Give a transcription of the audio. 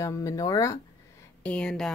Menorah, and